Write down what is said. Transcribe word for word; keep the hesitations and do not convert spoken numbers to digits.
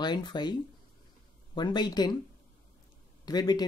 Point five one by ten divide by ten.